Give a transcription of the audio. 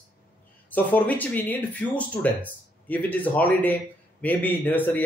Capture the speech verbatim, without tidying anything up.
So for which we need few students. If it is holiday, maybe nursery.